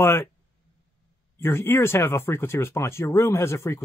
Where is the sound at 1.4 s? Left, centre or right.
Left.